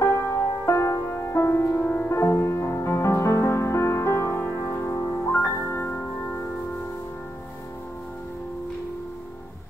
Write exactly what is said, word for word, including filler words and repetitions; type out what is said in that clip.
(no speech)